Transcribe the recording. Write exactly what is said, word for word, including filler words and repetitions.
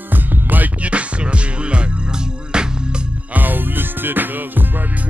Might get you somewhere in life. All this, that, and the other. So baby.